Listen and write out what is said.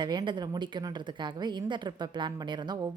வேண்டுதலை முடிக்கணுன்றதுக்காகவே இந்த ட்ரிப்பை பிளான் பண்ணியிருந்தோம்.